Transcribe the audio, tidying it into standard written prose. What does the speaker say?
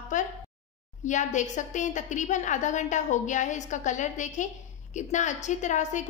पर। ये आप देख सकते हैं तकरीबन आधा घंटा हो गया है। इसका कलर देखें कितना अच्छी तरह से।